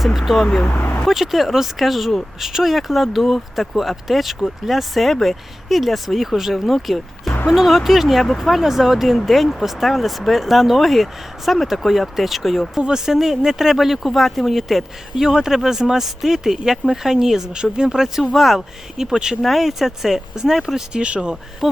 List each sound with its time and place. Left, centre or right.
0.0 s speech: centre
18.9 s speech: centre
19.4 s speech: centre
20.9 s speech: right
21.6 s speech: centre